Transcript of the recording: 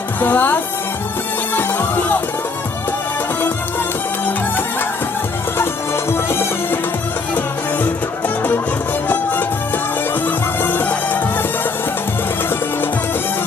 До вас.